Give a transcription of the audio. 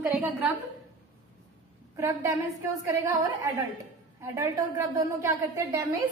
करेगा? Grub damage cause करेगा और एडल्ट और ग्रब दोनों क्या करते हैं? डैमेज।